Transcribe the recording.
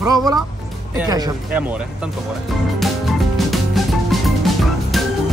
Provola e ketchup. E amore, tanto amore.